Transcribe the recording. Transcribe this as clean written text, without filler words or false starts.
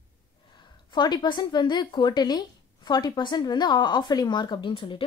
40% வந்து குவார்ட்டர்லி, 40% வந்து ஆஃபர்லி மார்க் அப்படின்னு சொல்லிட்டு.